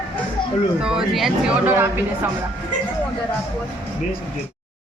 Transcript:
તો GNC order આપી દેશે હમણાં. બે સબ્જેક્ટ.